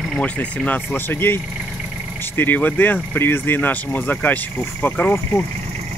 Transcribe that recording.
Мощность 17 лошадей, 4 ВД. Привезли нашему заказчику в Покровку.